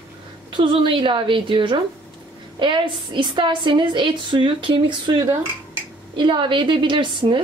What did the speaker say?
Tuzunu ilave ediyorum. Eğer isterseniz et suyu, kemik suyu da ilave edebilirsiniz.